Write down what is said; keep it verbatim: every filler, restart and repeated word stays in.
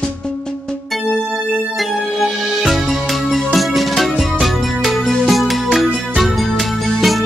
(no speech)